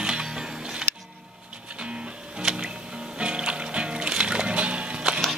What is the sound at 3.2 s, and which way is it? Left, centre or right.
Music, right.